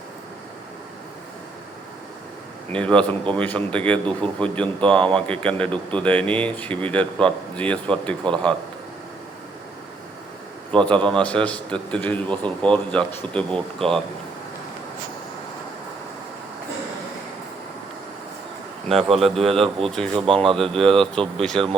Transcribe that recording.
নির্বাচন কমিশন থেকে দুপুর পর্যন্ত আমাকে কেন্দ্রে ঢুকতে দেয়নি শিবিরের জিএস প্রার্থী ফরহাদ। প্রচারণা শেষ, 33 বছর পর জাকসুতে ভোট কাল। নেপালে 2025 ও বাংলাদেশ 2024-এর।